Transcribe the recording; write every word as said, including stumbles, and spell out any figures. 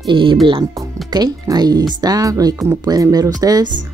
eh, blanco, ¿ok? Ahí está, ahí como pueden ver ustedes.